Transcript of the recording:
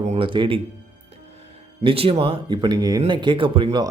உங்களை தேடி. நிச்சயமாக இப்போ நீங்கள் என்ன கேட்க போகிறீங்களோ.